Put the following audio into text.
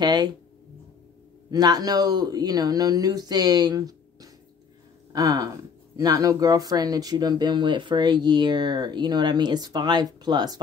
Okay? Not no, you know, no new thing. Not no girlfriend that you done been with for a year. You know what I mean? It's 5 plus.